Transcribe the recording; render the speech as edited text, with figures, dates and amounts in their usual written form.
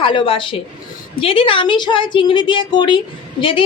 ভালোবাসে। যেদিন আমিষ হয় চিংড়ি দিয়ে করি, যেদিন।